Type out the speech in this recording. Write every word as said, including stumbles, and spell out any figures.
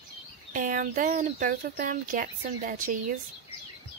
And then both of them get some veggies.